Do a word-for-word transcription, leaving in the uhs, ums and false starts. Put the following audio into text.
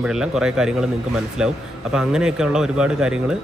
മ്പോഴെല്ലാം കുറേ കാര്യങ്ങൾ നിങ്ങൾക്ക് മനസ്സിലാവും. അപ്പോൾ അങ്ങനെയൊക്കെയുള്ള ഒരുപാട് കാര്യങ്ങൾ.